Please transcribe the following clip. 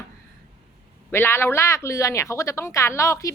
เวลาเราลากเรือเนี่ยเขาก็จะต้องการรอกที่